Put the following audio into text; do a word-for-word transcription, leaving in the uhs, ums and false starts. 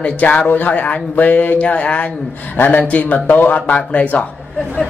និច្ចារួចហើយ អញវែងហើយ អញអានឹងជិះម៉ូតូអត់បើកភ្នែកសោះ។